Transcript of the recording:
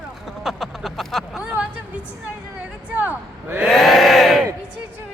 오늘 완전 미친 날이잖아요, 그쵸? 네. 미칠 줄.